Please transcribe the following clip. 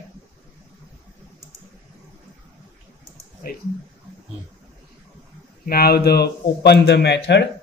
Right. Now the open the method.